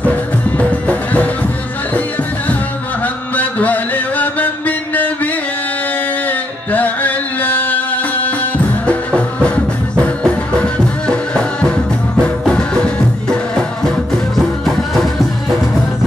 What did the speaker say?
يا رب صل على محمد وآله ومن بالنبي تعالى.